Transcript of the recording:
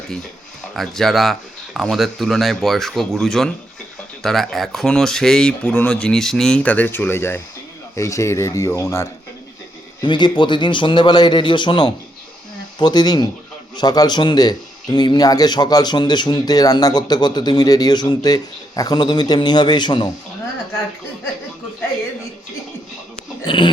কি। আর যারা আমাদের তুলনায় বয়স্ক গুরুজন, তারা এখনও সেই পুরনো জিনিস নিয়েই তাদের চলে যায়। এই সেই রেডিও ওনার। তুমি কি প্রতিদিন সন্ধেবেলায় রেডিও শোনো? প্রতিদিন সকাল সন্ধে? তুমি এমনি আগে সকাল সন্ধে শুনতে, রান্না করতে করতে তুমি রেডিও শুনতে, এখনও তুমি তেমনিভাবেই শোনো? হ্যাঁ, কাকে কোথায় এ দিচ্ছি।